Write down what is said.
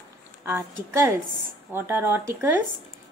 Articles. What are articles?